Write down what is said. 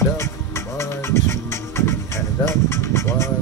Up, 1, 2, 3, hand up. 1.